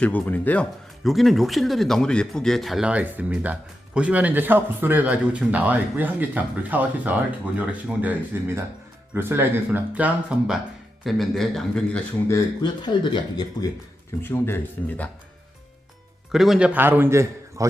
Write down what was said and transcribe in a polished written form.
부분인데요. 여기는 욕실들이 너무도 예쁘게 잘 나와 있습니다. 보시면 이제 샤워 부스로 해가지고 지금 나와 있고요. 환기창 그리고 샤워 시설 기본적으로 시공되어 있습니다. 그리고 슬라이딩 수납장, 선반, 세면대, 양변기가 시공되어 있고요. 타일들이 아주 예쁘게 지금 시공되어 있습니다. 그리고 이제 바로 이제